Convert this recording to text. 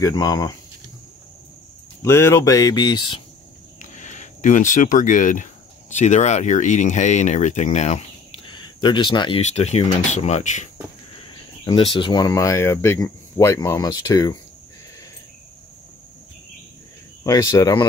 Good mama. Little babies. Doing super good. See, they're out here eating hay and everything now. They're just not used to humans so much. And this is one of my big white mamas too. Like I said, I'm going